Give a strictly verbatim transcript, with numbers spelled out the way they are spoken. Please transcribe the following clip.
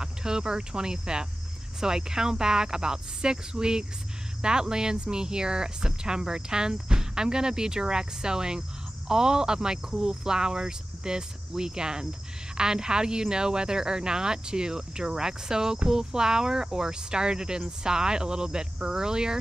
October twenty-fifth. So I count back about six weeks. That lands me here September tenth. I'm gonna be direct sowing all of my cool flowers this weekend. And how do you know whether or not to direct sow a cool flower or start it inside a little bit earlier?